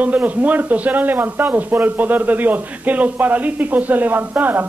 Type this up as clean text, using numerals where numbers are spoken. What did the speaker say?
Donde los muertos eran levantados por el poder de Dios, que los paralíticos se levantaran.